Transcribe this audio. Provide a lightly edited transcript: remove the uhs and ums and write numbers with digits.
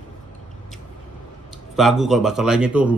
Sagu kalau bahasa lainnya itu.